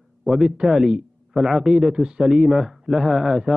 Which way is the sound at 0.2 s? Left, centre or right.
Centre.